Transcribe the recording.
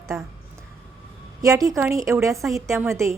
या ठिकाणी एवढ्या साहित्यामध्ये.